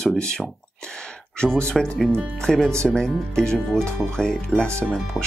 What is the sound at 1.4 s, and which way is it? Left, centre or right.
Speech, centre.